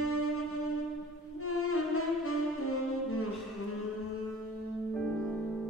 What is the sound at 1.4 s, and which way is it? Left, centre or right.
Saxophone, left.